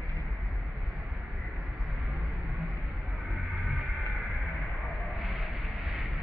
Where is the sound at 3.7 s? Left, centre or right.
Centre.